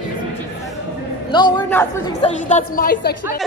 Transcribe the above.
No, we're not switching sections. That's my section.